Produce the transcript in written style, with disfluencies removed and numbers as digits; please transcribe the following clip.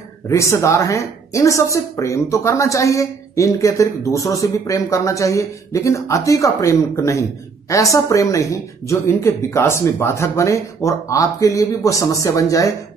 रिश्तेदार हैं, इन सबसे प्रेम तो करना चाहिए, इनके अतिरिक्त दूसरों से भी प्रेम करना चाहिए, लेकिन अति का प्रेम नहीं, ऐसा प्रेम नहीं जो इनके विकास में बाधक बने और आपके लिए भी वो समस्या बन जाए।